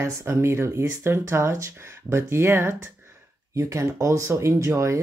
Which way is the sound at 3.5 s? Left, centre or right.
Right.